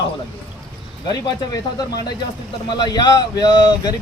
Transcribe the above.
लागेल. गरिबाच्या व्यथा जर मांडायच्या असतील तर मला या गरीब.